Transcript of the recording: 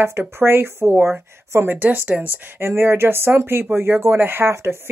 Have to pray for from a distance. And there are just some people you're going to have to